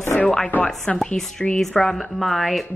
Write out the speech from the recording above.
So I got some pastries from my